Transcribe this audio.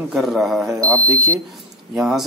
कर रहा है। आप देखिए यहाँ से।